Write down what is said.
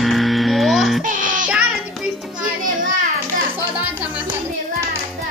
Nossa, cara, difícil demais. Chinelada. Só dar uma desamassada. Chinelada.